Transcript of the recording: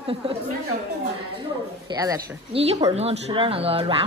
没事，哄哄。天天在吃，你一会儿能吃点那个软。